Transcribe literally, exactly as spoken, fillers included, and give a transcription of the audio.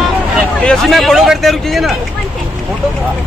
तेजस्वी ma'am photo करते हैं, रुक जाइए ना।